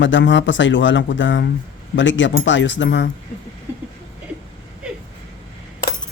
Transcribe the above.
Madam ha, pasayloha lang ko dam. Balik gyapon paayos dam ha.